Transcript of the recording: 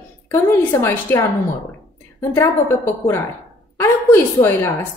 că nu li se mai știa numărul. Întreabă pe păcurari: ale cui sunt oile astea?